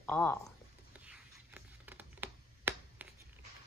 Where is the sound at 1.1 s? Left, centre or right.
Centre.